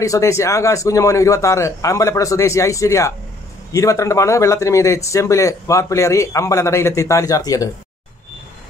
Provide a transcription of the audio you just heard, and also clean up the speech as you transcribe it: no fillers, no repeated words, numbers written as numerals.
സ്വദേശി ആകാശ് കുഞ്ഞുമോനും 26, അമ്പലപ്പുഴ സ്വദേശി ഐശ്വര്യ 22 വെള്ളത്തിന് മീതെ ചെമ്പിലെ വാർപ്പിലേറി അമ്പലനടയിലെത്തി താലി ചാർത്തിയത്.